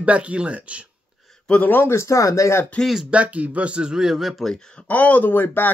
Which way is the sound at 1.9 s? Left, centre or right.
Left.